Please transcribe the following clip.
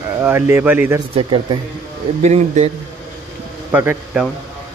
Level इधर से check करते हैं। Bring there bucket down.